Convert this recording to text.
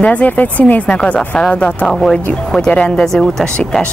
De azért egy színésznek az a feladata, hogy a rendező utasításait